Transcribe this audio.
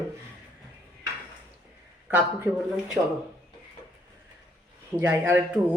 কাকুকে বললাম চলো যাই, আর একটু।